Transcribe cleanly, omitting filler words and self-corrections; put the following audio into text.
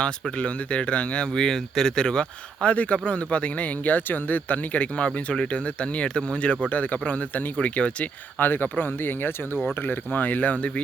ஹாஸ்பிட்டலில் வந்து தேடுறாங்க தெரு தெருவாக. அதுக்கப்புறம் வந்து பார்த்திங்கன்னா எங்கேயாச்சும் வந்து தண்ணி கிடைக்குமா அப்படின்னு சொல்லிட்டு வந்து தண்ணி எடுத்து மூஞ்சில் போட்டு அதுக்கப்புறம் வந்து தண்ணி குடிக்க வச்சு அதுக்கப்புறம் வந்து எங்கேயாச்சும் வந்து ஹோட்டல் இருக்குமா இல்லை வந்து.